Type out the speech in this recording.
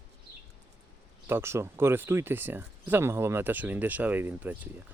Так що користуйтеся. Саме головне те, що він дешевий, він працює.